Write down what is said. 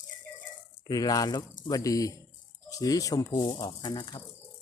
ลีลาวดี สีชมพูออกแล้วนะครับ